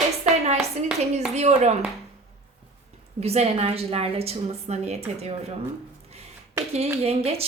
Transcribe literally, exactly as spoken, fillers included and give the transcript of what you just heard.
Deste enerjisini temizliyorum. Güzel enerjilerle açılmasına niyet ediyorum. Peki yengeç.